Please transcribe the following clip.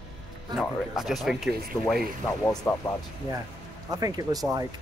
Not. I just think it was the weight that was that bad. Yeah, I think it was like.